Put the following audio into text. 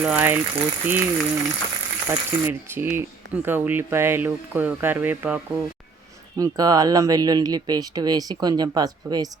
Oil పోసి పచ్చిమిర్చి, ఇంకా ఉల్లిపాయలు, కరివేపాకు, ఇంకా అల్లం వెల్లుల్లి పేస్ట్ వేసి కొంచెం పసుపు వేసి.